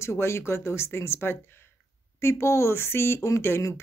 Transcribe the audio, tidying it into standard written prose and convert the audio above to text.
To where you got those things, but people will see umndeni.